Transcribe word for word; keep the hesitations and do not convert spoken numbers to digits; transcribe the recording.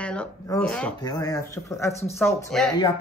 Look. yeah. Oh, stop it. Oh, yeah, I should put, add some salt to it. Yeah. Are you happy?